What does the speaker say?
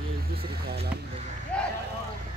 दुसरी खेळायला आली.